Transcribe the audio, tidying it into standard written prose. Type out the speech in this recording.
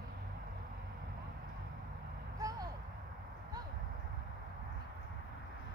Go. Go.